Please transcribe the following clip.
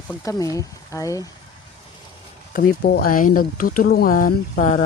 Pag kami po ay nagtutulungan para.